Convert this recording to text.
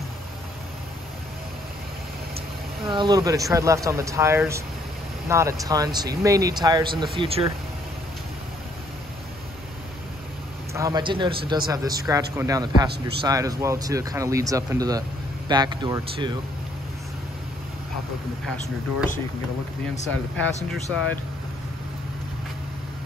A little bit of tread left on the tires, not a ton, so you may need tires in the future. I did notice it does have this scratch going down the passenger side as well too. It kind of leads up into the back door too. Pop open the passenger door so you can get a look at the inside of the passenger side.